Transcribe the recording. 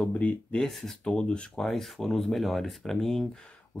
Sobre desses todos, quais foram os melhores. Para mim, o